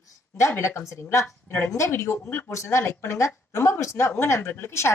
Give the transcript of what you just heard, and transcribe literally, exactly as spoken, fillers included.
இந்த விளக்கம், சரிங்களா? என்னோட இந்த வீடியோ உங்களுக்கு பிடிச்சிருந்தா லைக் பண்ணுங்க, ரொம்ப பிடிச்சிருந்தா உங்க நண்பர்களுக்கு ஷேர்.